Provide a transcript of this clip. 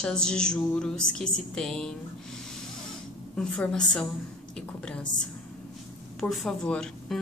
De juros que se tem, informação e cobrança. Por favor,